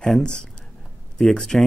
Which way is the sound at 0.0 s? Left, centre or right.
Centre.